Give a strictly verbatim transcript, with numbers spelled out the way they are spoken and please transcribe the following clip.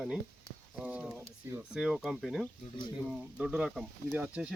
అని సేవ కంపెనీ దొడ్డు రకం ఇది వచ్చేసి.